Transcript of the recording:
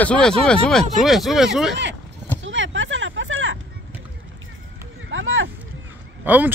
Sube, sube, sube, sube, sube, sube. Sube, pásala, pásala. Vamos. Vamos.